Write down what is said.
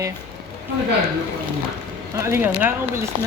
Ang alinga nga, ang bilis na.